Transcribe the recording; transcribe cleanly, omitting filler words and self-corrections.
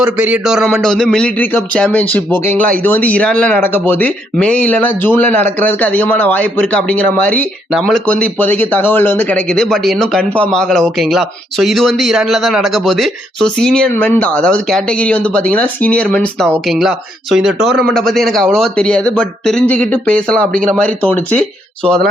ஒரு பெரிய டோர்னமெண்ட் வந்து military cup championship, ஓகேங்களா? இது வந்து ஈரான்ல நடக்க போகுது. மே இல்லைனா ஜூன்ல நடக்கிறதுக்கு அதிகமான வாய்ப்பு இருக்கு அப்படிங்கிற மாதிரி நம்மளுக்கு வந்து இப்போதைக்கு தகவல் வந்து கிடைக்குது. பட் இன்னும் கன்ஃபார்ம் ஆகலை, ஓகேங்களா? ஸோ இது வந்து ஈரான்ல தான் நடக்க போகுது. ஸோ சீனியர் மென் தான், அதாவது கேட்டகிரி வந்து பார்த்தீங்கன்னா சீனியர் மென்ஸ் தான், ஓகேங்களா? ஸோ இந்த டோர்னமெண்ட்டை பற்றி எனக்கு அவ்வளோவா தெரியாது. பட் தெரிஞ்சுக்கிட்டு பேசலாம் அப்படிங்கிற மாதிரி தோணுச்சு. ஸோ அதனால்.